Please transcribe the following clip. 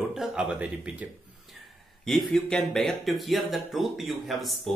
അവതരിപ്പിക്കും. If you can bear to hear the truth you have spoken.